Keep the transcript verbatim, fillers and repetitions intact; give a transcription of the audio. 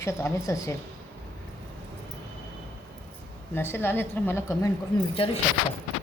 लक्षात आलेच असेल. नसेल आले तर मला कमेंट करून विचारू शकता.